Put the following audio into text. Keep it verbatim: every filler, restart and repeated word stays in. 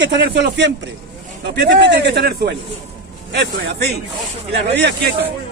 Que estar en el suelo siempre. Los pies siempre tienen que estar en el suelo. Eso es, así. Y las rodillas quietas.